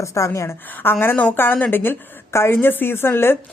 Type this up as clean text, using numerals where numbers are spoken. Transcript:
പ്രസ്താവനയാണ്. അങ്ങനെ നോക്കുകയാണെന്നുണ്ടെങ്കിൽ കഴിഞ്ഞ സീസണിൽ